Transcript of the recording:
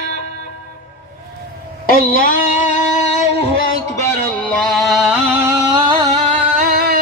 Allahu Akbar, Allah.